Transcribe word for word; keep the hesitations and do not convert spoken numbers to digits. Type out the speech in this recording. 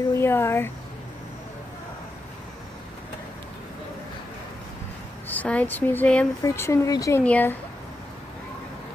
Here we are. Science Museum of Richmond, Virginia.